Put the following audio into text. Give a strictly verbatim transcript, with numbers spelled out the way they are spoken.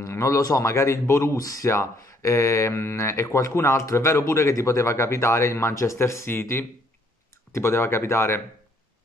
Non lo so, magari il Borussia ehm, e qualcun altro. È vero pure che ti poteva capitare il Manchester City, ti poteva capitare.